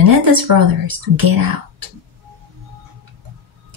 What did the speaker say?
Menendez brothers, get out.